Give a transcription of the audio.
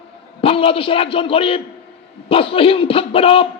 বাংলাদেশের একজন গরিব বস্ত্রহীন থাকবে না।